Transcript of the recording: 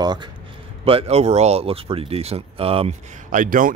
But overall, it looks pretty decent. I don't